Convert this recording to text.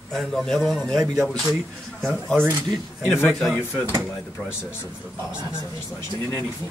And on the other one, on the ABCC, you know, I really did. In effect, though, you've further delayed the process of passing this legislation in any form.